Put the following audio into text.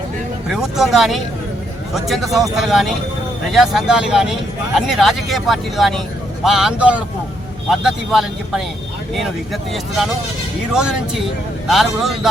ప్రభుత్వం కానీ, స్వచ్ఛంద సంస్థలు కానీ, ప్రజా సంఘాలు కానీ, అన్ని రాజకీయ పార్టీలు కానీ మా ఆందోళనకు మద్దతు ఇవ్వాలని చెప్పని నేను విజ్ఞప్తి చేస్తున్నాను. ఈ రోజు నుంచి 4 రోజులు.